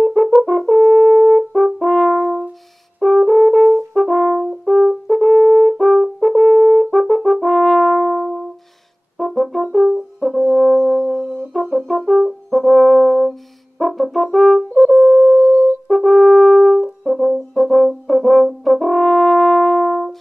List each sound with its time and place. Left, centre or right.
0.0 s french horn: centre
9.2 s brass instrument: centre
15.0 s music: centre
15.3 s music: right
15.9 s french horn: centre